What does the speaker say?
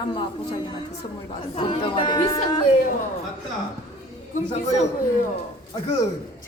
엄마 보살님한테 선물 받은 금덩어리. 비싼 거예요. 맞다. 금 비싼 거예요. 아, 그.